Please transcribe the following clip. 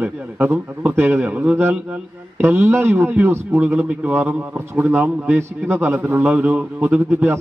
അതും പ്രത്യേകതയാണ്. എന്ന് വെച്ചാൽ എല്ലാ UP സ്കൂളുകളും മിക്കവാറും കുറച്ചുകൂടി നാം ഉദ്ദേശിക്കുന്ന തലത്തിലുള്ള ഒരു പൊതുവിദ്യാഭ്യാസ.